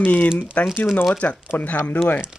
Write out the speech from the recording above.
มี thank you note จากคนทำด้วย